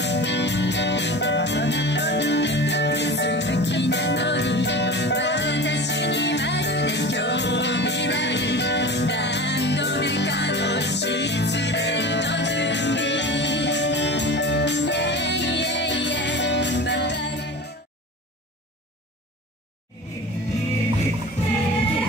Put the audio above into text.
好きなのに私にまるで興味ない。何度目かの失恋の準備。 Yeah, yeah, yeah.